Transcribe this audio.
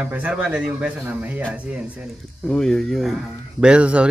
Empezar, va, le di un beso en la mejilla, así, en serio. Uy, uy, uy. Ajá. Besos ahorita.